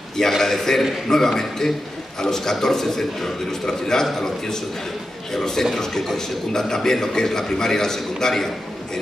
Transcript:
Y agradecer nuevamente a los 14 centros de nuestra ciudad, a los centros que secundan también lo que es la primaria y la secundaria.